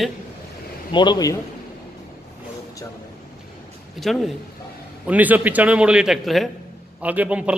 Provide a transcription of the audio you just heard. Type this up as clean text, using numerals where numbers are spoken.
Model भैया? 95। 95, 1995 model ये tractor है। आगे बम्पर।